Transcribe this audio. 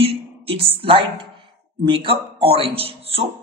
Its light make a orange. So